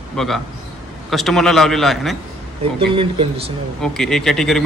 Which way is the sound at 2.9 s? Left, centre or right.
Right.